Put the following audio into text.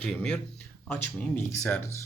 Premiere açmayın bilgisayar.